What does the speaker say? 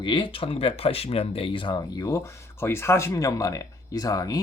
1980년대 이 상황 이후 거의 40년 만에 이 상황이.